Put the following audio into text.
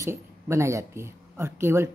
से बनाई जाती है और केवल।